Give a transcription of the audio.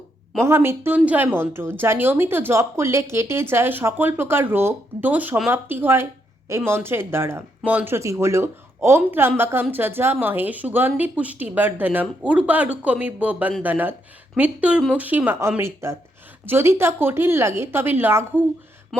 মহামৃত্যুঞ্জয় মন্ত্র, যা নিয়মিত জপ করলে কেটে যায় সকল প্রকার রোগ দোষ সমাপ্তি হয় এই মন্ত্রের দ্বারা। মন্ত্রটি হল ওম ত্র্যম্বকম যজামহে সুগন্ধি পুষ্টিবর্ধনম উর্বারুকমিব বন্দনাৎ মৃত্যুর্মুক্ষীমা অমৃতাৎ। যদি তা কঠিন লাগে তবে লাঘু।